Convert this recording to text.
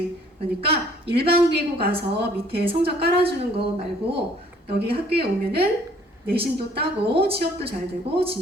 그러니까 일반계고 가서 밑에 성적 깔아주는 거 말고 여기 학교에 오면은 내신도 따고 취업도 잘 되고.